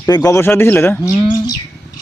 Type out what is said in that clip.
এই গোবর সার দিছিলে? হুম।